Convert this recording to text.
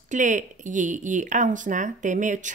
Dle 2 ounce na, te me.